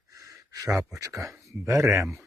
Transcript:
Шапочка. Берем.